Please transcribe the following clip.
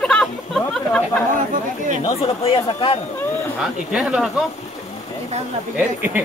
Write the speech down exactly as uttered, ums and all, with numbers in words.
No, pero Y no se lo podía sacar. Ajá. ¿Y quién se lo sacó? Eric.